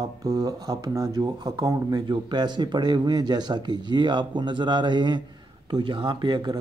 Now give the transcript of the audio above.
आप अपना जो अकाउंट में जो पैसे पड़े हुए हैं, जैसा कि ये आपको नज़र आ रहे हैं, तो यहाँ पे अगर।